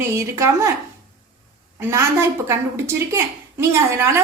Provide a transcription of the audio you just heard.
இருக்காம நான் தான் இப்போ கண்டுபிடிச்சிருக்கேன். நீங்கள் அதனால.